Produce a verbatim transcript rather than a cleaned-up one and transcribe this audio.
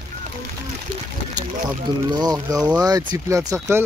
Abdulloh, давай, цепляться qil.